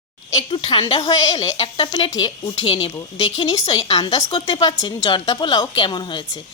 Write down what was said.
একটু ঠান্ডা হয়ে এলে একটা প্লেটে উঠিয়ে নেব। দেখে নিশ্চয়ই আন্দাজ করতে পারছেন জর্দা পোলাও কেমন হয়েছে।